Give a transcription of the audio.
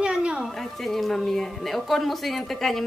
Nyo. Acha, emameya. Ne okon musing ente kañ.